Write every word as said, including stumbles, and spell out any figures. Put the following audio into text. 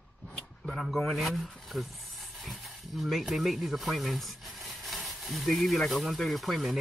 But I'm going in because you make they make these appointments. They give you like a one thirty appointment.